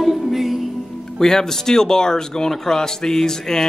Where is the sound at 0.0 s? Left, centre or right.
Centre.